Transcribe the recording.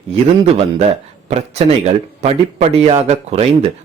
இருந்து வந்த பிரச்சனைகள் படிப்படியாக குறைந்து.